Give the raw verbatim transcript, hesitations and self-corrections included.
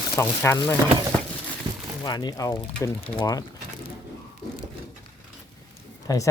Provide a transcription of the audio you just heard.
สองชั้นนะครับ เมื่อวานนี้เอาเป็นหัว ไท